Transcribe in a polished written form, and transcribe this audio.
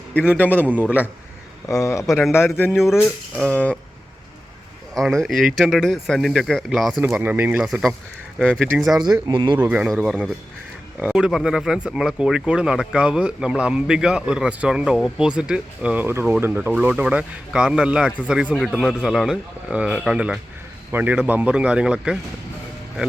250 300 അല്ലേ? അപ്പോൾ 2500 ആണ് 800 സണ്ണിന്റെ ഒക്കെ ഗ്ലാസ്സിന് പറഞ്ഞത്, മെയിൻ ഗ്ലാസ് കേട്ടോ. ഫിറ്റിംഗ് ചാർജ് 300 രൂപയാണ് അവർ പറഞ്ഞത്. കൂടി പറഞ്ഞ ഫ്രണ്ട്സ്, നമ്മളെ കോഴിക്കോട് നടക്കാവ് നമ്മൾ അംബിക ഒരു റെസ്റ്റോറൻറ്റ് ഓപ്പോസിറ്റ് ഒരു റോഡുണ്ട് കേട്ടോ. ഉള്ളോട്ട് ഇവിടെ കാറിന്റെ എല്ലാ ആക്സസറീസും കിട്ടുന്ന ഒരു സ്ഥലമാണ്. കണ്ടില്ലേ, വണ്ടിയുടെ ബമ്പറും കാര്യങ്ങളൊക്കെ.